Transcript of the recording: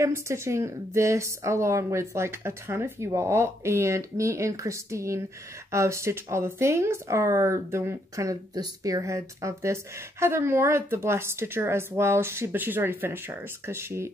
I'm stitching this along with like a ton of you all, and me and Christine of Stitch All the Things are the kind of the spearheads of this. Heather Moore, the Blessed Stitcher as well, but she's already finished hers because she